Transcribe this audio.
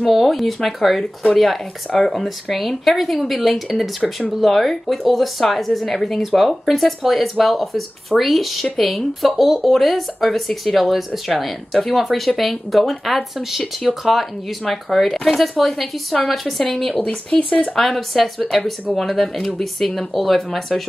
More, use my code ClaudiaXO on the screen. Everything will be linked in the description below with all the sizes and everything as well. Princess Polly as well offers free shipping for all orders over $60 Australian. So if you want free shipping, go and add some shit to your cart and use my code. Princess Polly, thank you so much for sending me all these pieces. I am obsessed with every single one of them and you'll be seeing them all over my social.